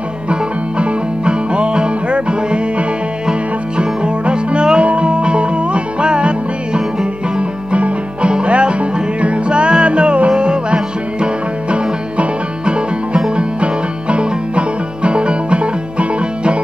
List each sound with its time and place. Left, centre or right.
0.3 s music: right